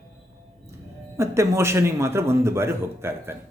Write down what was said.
ಮತ್ತು ಮೋಷನಿಗೆ ಮಾತ್ರ ಒಂದು ಬಾರಿ ಹೋಗ್ತಾ ಇರ್ತಾನೆ.